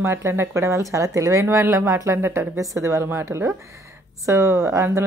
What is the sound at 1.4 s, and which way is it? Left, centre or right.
Speech, right.